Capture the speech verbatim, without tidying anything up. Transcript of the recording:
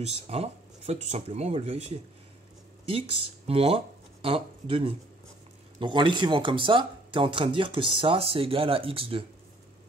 Plus un, en fait, tout simplement, on va le vérifier. X moins un demi. Donc en l'écrivant comme ça, tu es en train de dire que ça, c'est égal à x deux.